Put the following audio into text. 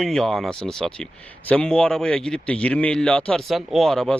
Yağ anasını satayım. Sen bu arabaya gidip de 20-50 atarsan o araba